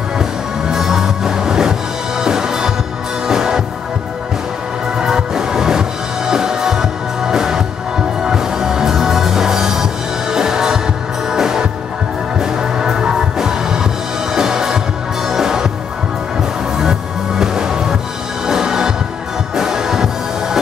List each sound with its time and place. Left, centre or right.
0.2 s music: centre
4.9 s music: centre
17.4 s music: centre